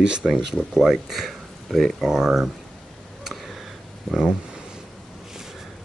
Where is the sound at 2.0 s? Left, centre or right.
Centre.